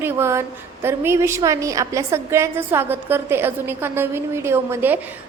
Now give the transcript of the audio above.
Everyone, तर मी विश्वानी आपल्या सगळ्यांचं स्वागत करते अजून एका नवीन व्हिडिओमध्ये.